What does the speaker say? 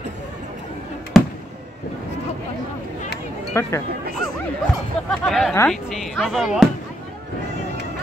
Perché? Eh?